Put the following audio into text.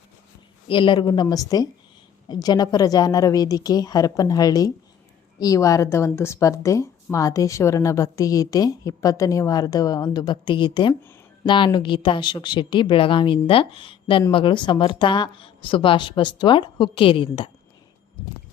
ಎಲ್ಲರಿಗೂ ನಮಸ್ತೆ. ಜನಪರ ಜಾನರ ವೇದಿಕೆ ಹರಪನಹಳ್ಳಿ ಈ ವಾರದ ಒಂದು ಸ್ಪರ್ಧೆ ಮಹದೇಶ್ವರನ ಭಕ್ತಿಗೀತೆ, 20ನೇ ವಾರದ ಒಂದು ಭಕ್ತಿಗೀತೆ. ನಾನು ಗೀತಾ ಅಶೋಕ್ ಶೆಟ್ಟಿ ಬೆಳಗಾವಿಯಿಂದ, ನನ್ನ ಮಗಳು ಸಮರ್ಥ ಸುಭಾಷ್ ಬಸ್ತವಾಡ್ ಹುಕ್ಕೇರಿಯಿಂದ.